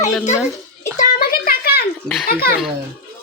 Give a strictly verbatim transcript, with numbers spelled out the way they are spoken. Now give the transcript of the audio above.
না। এটা আমাকে তাকান। তাকান।